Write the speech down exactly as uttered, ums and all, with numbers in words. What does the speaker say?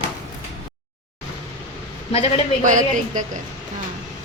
माझ्याकडे वेगवेगळे परत एकदा कर. हां.